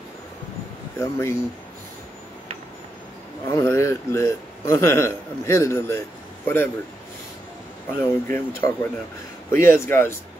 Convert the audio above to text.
I mean, I'm lit. I'm hitting the lit. Whatever. I know we can't even talk right now. But yes, guys.